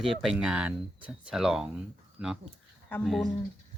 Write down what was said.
ที่ไปงานฉลองเนาะ ทำบุญ